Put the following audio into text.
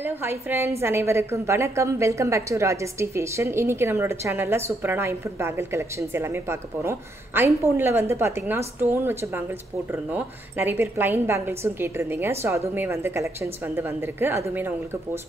Hello hi friends, அனைவருக்கும் வணக்கம். Welcome back to Rajashree fashion. இன்றைக்கி நம்மளோட சேனலில் சூப்பரான ஐம்பொன் பேங்கிள் கலெக்ஷன்ஸ் எல்லாமே பார்க்க போகிறோம். ஐம்பொனில் வந்து பார்த்திங்கன்னா ஸ்டோன் வச்ச பேங்கிள்ஸ் போட்டிருந்தோம். நிறைய பேர் பிளைன் பேங்கிள்ஸும் கேட்டிருந்தீங்க. ஸோ அதுவுமே வந்து கலெக்ஷன்ஸ் வந்து வந்திருக்கு. அதுவுமே நான் உங்களுக்கு போஸ்ட்